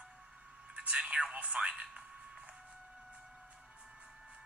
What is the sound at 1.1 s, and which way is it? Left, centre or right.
Music, right.